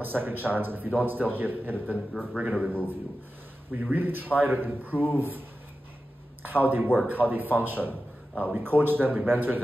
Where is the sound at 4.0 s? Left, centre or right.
Right.